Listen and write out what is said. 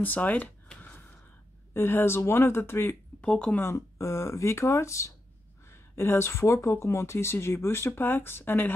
Inside, it has one of the three Pokemon VCards. It has 4 Pokemon TCG booster packs, and it